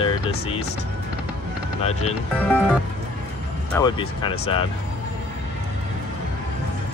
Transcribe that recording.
They're deceased. Imagine. That would be kind of sad.